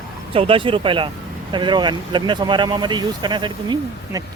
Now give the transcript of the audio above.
1400 रुपयाला. तर मित्र बघा, लग्न समारंभामध्ये यूज करण्यासाठी तुम्ही नक्की.